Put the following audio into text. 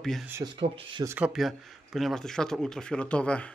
Się skopię, ponieważ to światło ultrafioletowe.